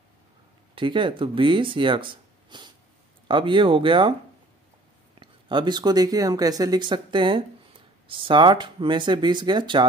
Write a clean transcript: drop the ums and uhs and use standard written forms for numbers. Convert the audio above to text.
ठीक है, तो 20x। अब ये हो गया। अब इसको देखिए हम कैसे लिख सकते हैं, 60 में से 20 गया 40।